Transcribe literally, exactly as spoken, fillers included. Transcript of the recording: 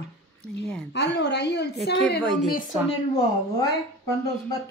Niente. Allora io il sale E che vuoi dire l'ho messo qua? Nell'uovo, eh, quando ho sbattuto.